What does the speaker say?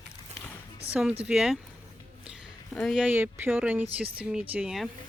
Są dwie. Ja je piorę, nic się z tym nie dzieje.